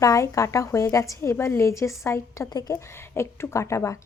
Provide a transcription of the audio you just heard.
প্রায় কাটা হয়ে গেছে, এবার লেজের সাইডটা থেকে একটু কাটা বাকি।